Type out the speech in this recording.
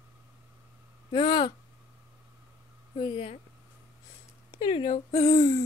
Ah! Who's that? I don't know.